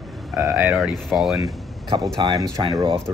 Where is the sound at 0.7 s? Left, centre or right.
Centre.